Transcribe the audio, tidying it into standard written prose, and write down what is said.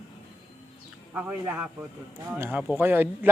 Ako'y lahat po ito. Nahapo kayo.